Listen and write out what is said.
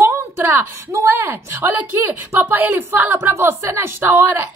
Contra, não é? Olha aqui, papai, ele fala para você nesta hora.